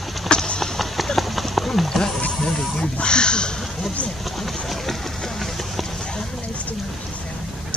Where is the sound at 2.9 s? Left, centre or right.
Left.